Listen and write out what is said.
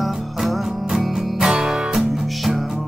Honey, you show.